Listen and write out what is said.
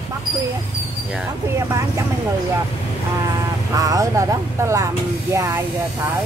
Bán khuya. Dạ. Bán khuya bán cho mấy người thợ rồi đó, ta làm dài rồi thợ.